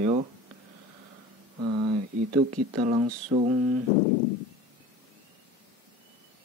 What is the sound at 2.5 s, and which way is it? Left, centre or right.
A man's voice, centre.